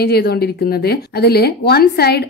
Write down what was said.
ചെയ്തുകൊണ്ടിരിക്കുന്നത്. അതിൽ one side.